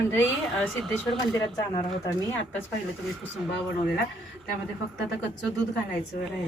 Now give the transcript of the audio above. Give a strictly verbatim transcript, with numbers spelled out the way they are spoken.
मंडळी, अ, सिद्धेश्वर मंदिरात जाणार आहोत आम्ही. आत्ताच पाहिलं तुम्ही कुसुंबा बनवलेला, त्यामध्ये फक्त आता कच्चं दूध घालायचं राहिलं.